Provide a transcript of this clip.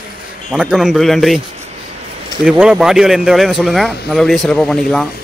வணக்கம் நண்பர்கள், நன்றி. இது போல் பாடி வேலை எந்த வேலையும் சொல்லுங்கள், நல்லபடியாக சிறப்பாக பண்ணிக்கலாம்.